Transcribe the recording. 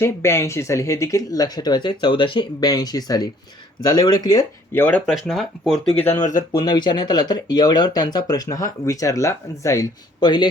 82 साली. हे देखील लक्षात ठेवायचं आहे, 1482 साली. झालं एवढं क्लिअर? एवढा प्रश्न हा पोर्तुगीजांवर जर पुन्हा विचारण्यात आला तर एवढ्यावर त्यांचा प्रश्न हा विचारला जाईल. पहिले.